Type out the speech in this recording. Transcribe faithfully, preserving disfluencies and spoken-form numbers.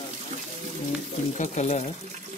इनका कलर।